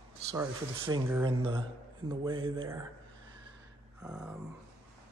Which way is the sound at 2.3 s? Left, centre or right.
Right.